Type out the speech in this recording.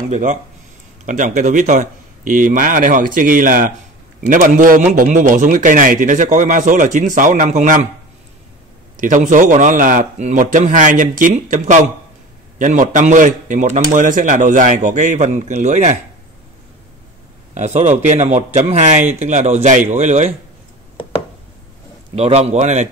Việc đó quan trọng cây tô vít thôi. Thì mã ở đây họ sẽ ghi là nếu bạn muốn mua bổ sung cái cây này thì nó sẽ có cái mã số là 96505. Thì thông số của nó là 1.2 x 9.0 nhân 150, thì 150 nó sẽ là độ dài của cái phần lưỡi này. Số đầu tiên là 1.2 tức là độ dày của cái lưỡi, độ rộng của cái này là.